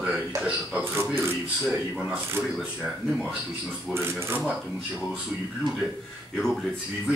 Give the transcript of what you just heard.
І те, що так зробили, і все, і вона створилася. Нема штучно створених громад, тому що голосують люди і роблять свій вибір.